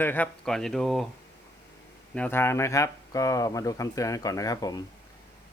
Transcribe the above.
ครับก่อนจะดู แนวทางนะครับ ก็มาดูคำเตือนกันก่อนนะครับผม